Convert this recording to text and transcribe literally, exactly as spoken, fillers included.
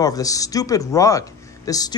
Over this stupid rug. This stupid.